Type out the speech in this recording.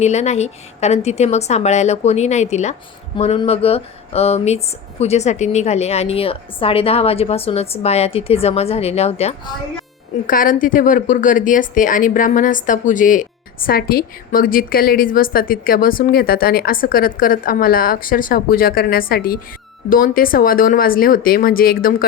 नेलं नाही, कारण तिथे मग सांभाळायला कोणी नाही तिला, म्हणून मग मीच पूजेसाठी निघाले. आणि 10:30 वाजेपासूनच बाया तिथे जमा झालेल्या होत्या, कारण तिथे भरपूर गर्दी असते आणि ब्राह्मण असता पूजेसाठी. मग जितक्या लेडीज बसतात तितक्या बसून घेतात आणि असं करत करत आम्हाला अक्षरशः पूजा करण्यासाठी 2 ते 2:15 वाजले होते, म्हणजे एकदम.